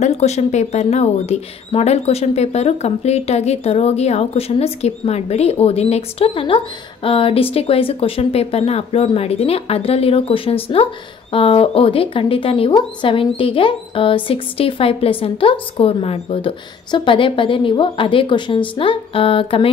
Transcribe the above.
Question ಪೇಪರ್ನ ಓದಿ. Model question paper ಕಂಪ್ಲೀಟಾಗಿ ತರೋಗಿ ಯಾವ ಕ್ವಶನ್ನ ಸ್ಕಿಪ್ ಮಾಡಬೇಡಿ, ಓದಿ. ನೆಕ್ಸ್ಟು ನಾನು district wise question ಪೇಪರ್ನ ಅಪ್ಲೋಡ್ ಮಾಡಿದ್ದೀನಿ, ಅದರಲ್ಲಿರೋ ಕ್ವಶನ್ಸ್ನು ಓದಿ. ಖಂಡಿತ ನೀವು 70ಗೆ 65+ ಅಂತೂ ಸ್ಕೋರ್ ಮಾಡ್ಬೋದು. ಸೊ ಪದೇ ಪದೇ ನೀವು ಅದೇ ಕ್ವಶನ್ಸ್ನ ಕಮೆಂಟ್.